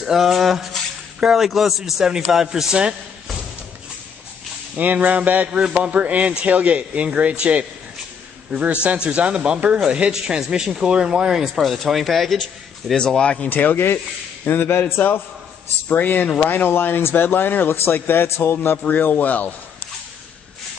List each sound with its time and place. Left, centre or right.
0.0 s speech: centre
4.7 s a man's voice: right; by 11.3 s centre
11.3 s speech: centre
12.9 s speech: centre
13.5 s speech: left
14.4 s speech: left
18.9 s speech: left